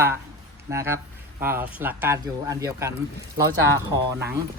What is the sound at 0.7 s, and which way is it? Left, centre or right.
Speech, centre.